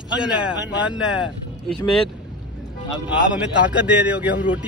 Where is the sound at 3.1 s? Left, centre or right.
Centre.